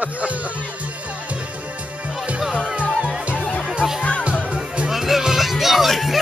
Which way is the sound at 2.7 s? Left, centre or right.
Right.